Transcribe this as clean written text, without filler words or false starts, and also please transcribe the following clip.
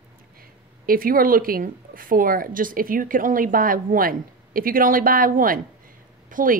If you are looking for just, if you could only buy one, if you could only buy one, please.